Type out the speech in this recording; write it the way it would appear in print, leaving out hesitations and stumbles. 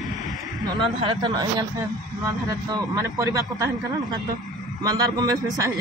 ᱱᱚᱜᱼᱚ ᱱᱚᱣᱟ ᱫᱷᱟᱨᱮ ᱛᱮ ᱱᱚᱜᱼᱚᱭ ᱧᱮᱞ ᱯᱮ, ᱱᱚᱣᱟ ᱫᱷᱟᱨᱮ ᱫᱚ ᱢᱟᱱᱮ ᱯᱚᱨᱤᱵᱟ ᱠᱚ ᱛᱟᱦᱮᱱ ᱠᱟᱱᱟ, ᱱᱚᱝᱠᱟ ᱫᱚ ᱢᱟᱫᱟᱨᱜᱚᱢ ᱵᱮᱥ ᱵᱮᱥᱟᱜ ᱦᱮᱡ᱾